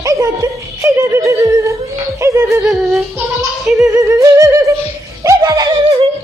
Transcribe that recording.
এই ধর, এই ধর, ধর, ধর, ধর, এই ধর, ধর, ধর, ধর, এই ধর, ধর, ধর, ধর, এই ধর, ধর, ধর, ধর।